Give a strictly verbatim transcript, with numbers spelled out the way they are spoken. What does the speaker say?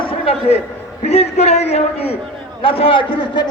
আছে, বিশেষ করে ইহুদি, নাসারা, খ্রিস্টান।